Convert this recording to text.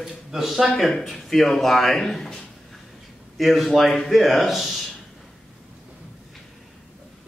The second field line is like this,